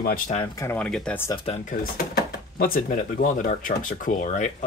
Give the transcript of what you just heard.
Much time. Kind of want to get that stuff done because, let's admit it, the glow-in-the-dark trucks are cool, right?